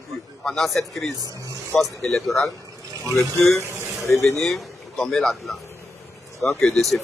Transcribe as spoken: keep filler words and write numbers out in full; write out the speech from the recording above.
Pendant cette crise post-électorale, on ne veut plus revenir pour tomber là-dedans. Donc, de ce